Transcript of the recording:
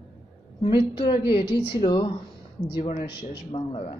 মৃত্যুর আগে এটিই ছিল জীবনের শেষ বাংলা গান।